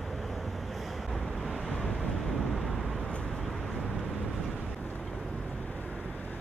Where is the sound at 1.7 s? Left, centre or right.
Left.